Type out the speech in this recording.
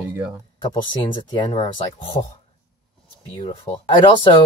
There you go. A couple scenes at the end where I was like, oh, it's beautiful. I'd also